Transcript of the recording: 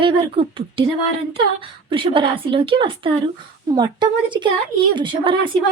వరకు పుట్టిన వారంతా వృషభ రాశిలోకి వస్తారు. మొట్టమొదటిగా ఈ వృషభ రాశి.